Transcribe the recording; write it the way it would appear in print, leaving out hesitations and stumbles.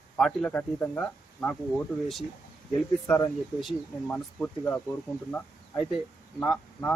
పార్టీలకు అతీతంగా నాకు ఓటు వేసి గెలిపిస్తారని చెప్పేసి నేను మనస్ఫూర్తిగా కోరుకుంటున్నా. అయితే నా నా.